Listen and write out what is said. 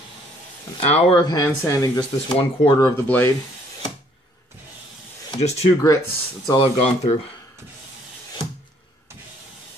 An hour of hand sanding just this 1/4 of the blade. Just 2 grits, that's all I've gone through.